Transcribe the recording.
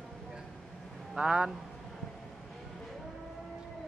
Tahan.